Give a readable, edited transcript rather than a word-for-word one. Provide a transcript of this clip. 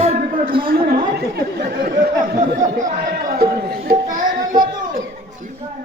काय म्हणला तू?